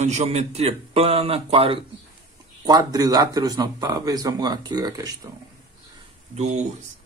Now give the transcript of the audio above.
De geometria plana, quadriláteros notáveis. Vamos lá aqui a questão do